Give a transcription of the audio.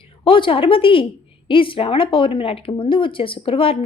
ఓ చారుమతి, ఈ శ్రావణ పౌర్ణమి నాటికి ముందు వచ్చే శుక్రవారం.